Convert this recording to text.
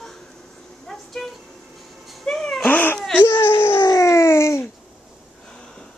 Stand up straight. There! Yay!